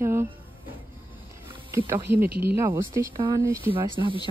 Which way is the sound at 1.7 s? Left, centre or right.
Centre.